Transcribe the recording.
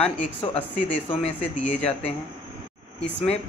180 देशों में से दिए जाते हैं। इसमें।